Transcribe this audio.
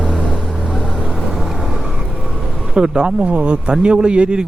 டாமு தண்ணி எவ்வளோ ஏறி இருக்கு.